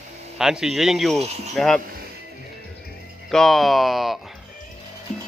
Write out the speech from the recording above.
ฐานสี่ก็ยังอยู่นะครับ ก็